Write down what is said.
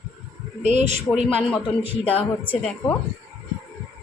বেশ পরিমাণ মতন ঘি দেওয়া হচ্ছে দেখো।